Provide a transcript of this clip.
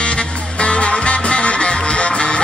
(no speech)